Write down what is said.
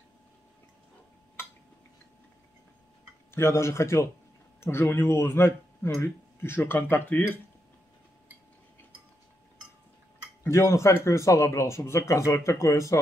Я даже хотел уже у него узнать, ну, еще контакты есть. Где он в Харькове сало брал, чтобы заказывать такое сало.